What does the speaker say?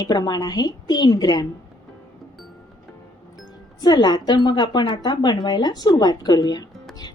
प्रमाण आहे 3 ग्रॅम. चला तर मग आपण आता बनवायला सुरुवात करूया.